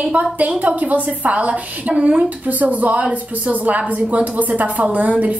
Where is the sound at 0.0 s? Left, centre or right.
Right.